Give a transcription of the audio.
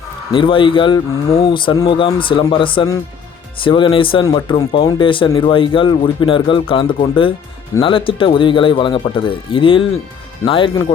நிர்வாகிகள் மு. சண்முகம், சிலம்பரசன், சிவகணேசன் மற்றும் பவுண்டேஷன் நிர்வாகிகள், உறுப்பினர்கள் கலந்து கொண்டு நலத்திட்ட உதவிகளை வழங்கப்பட்டது. இதில் நாயக்கன்.